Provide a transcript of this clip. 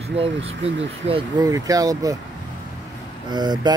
Lower spindle strut rotor caliper. Back.